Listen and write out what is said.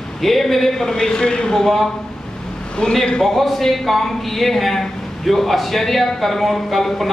हे मेरे परमेश्वर यहोवा, तूने बहुत से काम किए हैं जो आश्चर्य कर्म और कल्पना।